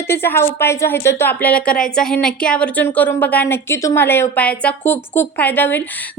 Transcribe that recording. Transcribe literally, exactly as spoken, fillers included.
हा उपाय जो आहे तो तो आपल्याला करायचा आहे. नक्की आवर्जून करून बघा, नक्की तुम्हाला या उपायाचा खूप खूप फायदा होईल.